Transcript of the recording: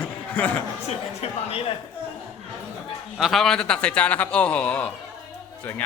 ชิมตอนนี้เลย เอาครับกำลังจะตักใส่จานแล้วครับ โอ้โห สวยงาม